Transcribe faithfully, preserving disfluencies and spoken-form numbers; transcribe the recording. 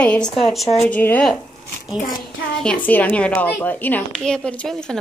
You just gotta charge it up. You can't see it on here at all, but you know. Yeah, but it's really fun to